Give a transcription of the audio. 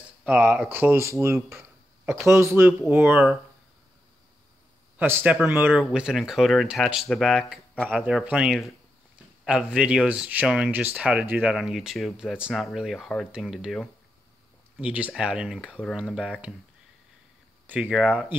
A closed loop or a stepper motor with an encoder attached to the back. There are plenty of videos showing just how to do that on YouTube. That's not really a hard thing to do. You just add an encoder on the back and figure out.